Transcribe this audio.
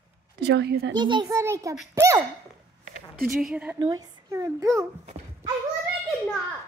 Did y'all hear that noise? Yes, I heard like a boom. Did you hear that noise? It went boom. I heard like a knock.